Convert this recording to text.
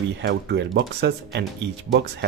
We have 12 boxes and each box has